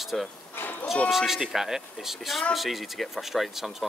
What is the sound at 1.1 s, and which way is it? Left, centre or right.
Speech, centre.